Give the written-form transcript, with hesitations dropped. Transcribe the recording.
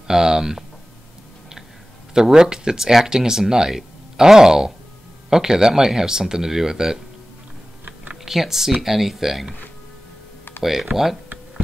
The rook that's acting as a knight. Oh! Okay, that might have something to do with it. You can't see anything. Wait, what?